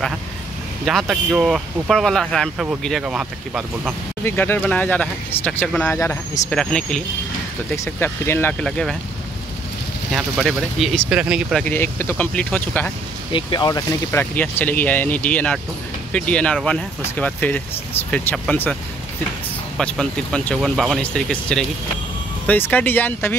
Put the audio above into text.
है। जहाँ तक जो ऊपर वाला रैंप है वो गिरेगा वहाँ तक की बात बोल रहा हूँ। अभी गडर बनाया जा रहा है, स्ट्रक्चर बनाया जा रहा है इस पर रखने के लिए। तो देख सकते हैं आप क्रेन ला के लगे हुए हैं यहाँ पे बड़े बड़े। ये इस पर रखने की प्रक्रिया एक पे तो कंप्लीट हो चुका है, एक पे और रखने की प्रक्रिया चलेगी, यानी DNR 2, फिर DNR 1 है, उसके बाद फिर 56 से 55, 53, 54, 52 इस तरीके से चलेगी। तो इसका डिज़ाइन तभी।